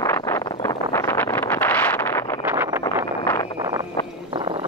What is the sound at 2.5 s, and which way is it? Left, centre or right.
Vehicle, centre.